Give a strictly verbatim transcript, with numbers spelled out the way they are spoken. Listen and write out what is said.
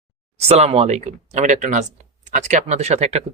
আসসালামু আলাইকুম, আমি ডাক্তার নাজমুল। আজকে আপনাদের সাথে একটা খুব